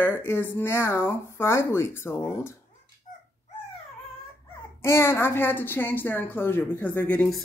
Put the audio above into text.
Is now 5 weeks old, and I've had to change their enclosure because they're getting